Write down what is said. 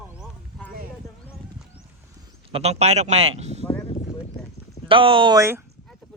บ่ต้องไปดอกแม่ บ่แล้วมันสิเบิดแหละ โดย